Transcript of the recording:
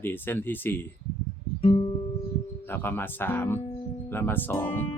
ดีดเส้นที่ 4 แล้วก็มา 3 แล้วมา 2